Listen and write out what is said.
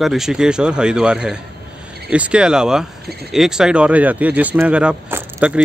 ऋषिकेश और हरिद्वार है। इसके अलावा एक साइड और रह जाती है जिसमें अगर आप तकरीबन।